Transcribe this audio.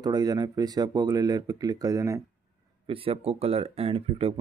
थोड़ा ही जाना है, फिर से आपको अगले लेयर पर क्लिक कर देना है। फिर से आपको colour and filter.